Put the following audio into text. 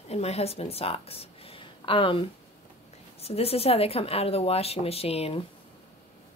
And my husband's socks. So this is how they come out of the washing machine.